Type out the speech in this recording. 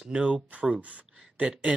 No proof that